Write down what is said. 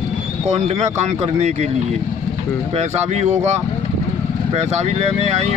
Account में काम करने के लिए। पैसा भी होगा, पैसा भी लेने आई।